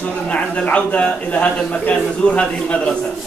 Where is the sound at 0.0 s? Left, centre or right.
Left.